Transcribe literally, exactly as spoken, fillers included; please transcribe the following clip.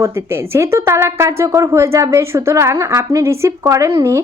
পরবর্তীতে যেহেতু তালাক কার্যকর হয়ে যাবে, সুতরাং আপনি রিসিভ করেননি।